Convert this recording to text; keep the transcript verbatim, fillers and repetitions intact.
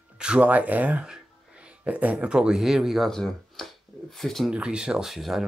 Dry air. And probably here we got uh, fifteen degrees Celsius. I don't.